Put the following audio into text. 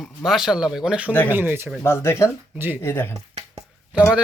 মাশাআল্লাহ ভাই, অনেক সুন্দর মিহিন হয়েছে ভাই। বাস দেখেন। জি। এই দেখেন। তো আমাদের।